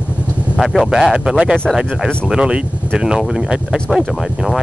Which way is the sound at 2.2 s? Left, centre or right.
Centre.